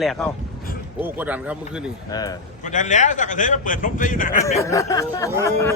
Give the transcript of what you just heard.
แรกเข้า โอ้กดดันครับเมื่อคืนนี้ เออ กดดันแล้วสักกระเทยมาเปิดนมซะอยู่นะ โอ้